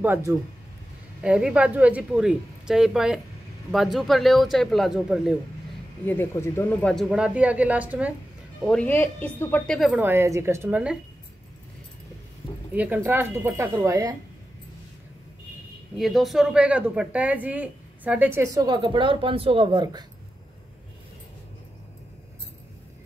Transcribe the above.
बाजू हैवी बाजू है जी पूरी, चाहे बाजू पर ले चाहे प्लाजो पर ले। ये देखो जी दोनों बाजू बना दी आगे लास्ट में। और ये इस दुपट्टे पे बनवाया है जी कस्टमर ने, ये कंट्रास्ट दुपट्टा करवाया है। ये 200 रुपये का दुपट्टा है जी, 650 का कपड़ा और 500 का वर्क।